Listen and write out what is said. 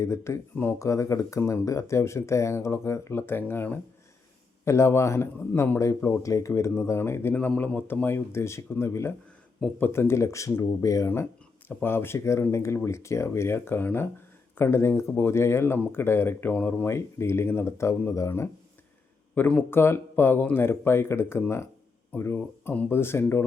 ചെയ്തിട്ട് നോക്കാതെ കിടക്കുന്നുണ്ട്. അത്യാവശ്യം തേങ്ങകളൊക്കെ ഉള്ള തെങ്ങാണ്. എല്ലാ വാഹനങ്ങളും നമ്മുടെ ഈ പ്ലോട്ടിലേക്ക് വരുന്നതാണ്. ഇതിന് നമ്മൾ മൊത്തമായി ഉദ്ദേശിക്കുന്ന വില 35 ലക്ഷം രൂപയാണ്. അപ്പോൾ ആവശ്യക്കാരുണ്ടെങ്കിൽ വിളിക്കുക, വരിക, കാണുക. കണ്ട് നിങ്ങൾക്ക് ബോധ്യമായാൽ നമുക്ക് ഡയറക്റ്റ് ഓണറുമായി ഡീലിംഗ് നടത്താവുന്നതാണ്. ഒരു മുക്കാൽ ഭാഗവും നിരപ്പായി കിടക്കുന്ന ഒരു 50 സെൻറ്റോളം.